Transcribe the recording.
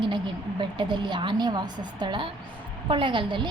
ಬೆಟ್ಟದಲ್ಲಿ ಆನೆ ವಾಸಸ್ಥಳ, ಕೊಳ್ಳೇಗಾಲದಲ್ಲಿ.